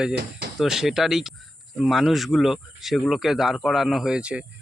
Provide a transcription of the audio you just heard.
তো সেটারই মানুষগুলো সেগুলোকে দাঁড় করানো হয়েছে।